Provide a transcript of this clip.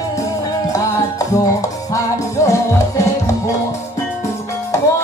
Aduh, aduh, sibuk.